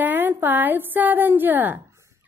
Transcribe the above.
Then 5 7 ja.